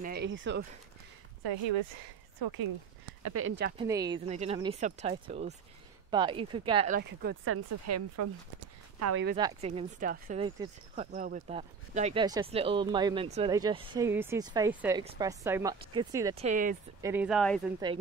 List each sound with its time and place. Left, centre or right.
0.0 s speech: right
1.4 s speech: right
2.4 s speech: right
3.3 s speech: right
3.7 s speech: centre
7.0 s speech: right
7.5 s speech: right
9.4 s speech: centre
17.0 s speech: centre